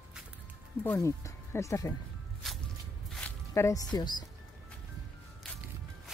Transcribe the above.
Bonito el terreno. Precioso.